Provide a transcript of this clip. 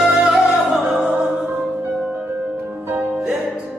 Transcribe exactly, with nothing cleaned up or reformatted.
Let.